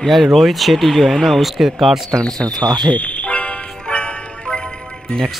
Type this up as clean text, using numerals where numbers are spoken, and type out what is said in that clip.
यार रोहित शेट्टी जो है ना उसके कार स्टंट्स हैं सारे। नेक्स्ट।